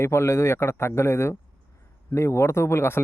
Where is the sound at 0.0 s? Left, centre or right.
Left.